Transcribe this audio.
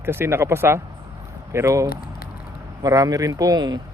Kasi nakapasa. Pero marami rin pong